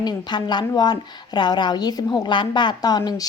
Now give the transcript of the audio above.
1,000 ล้านวอน ราวๆ 26 ล้านบาทต่อ 1